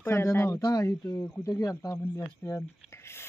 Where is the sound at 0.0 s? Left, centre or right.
Left.